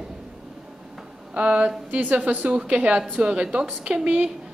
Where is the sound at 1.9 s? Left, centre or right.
Right.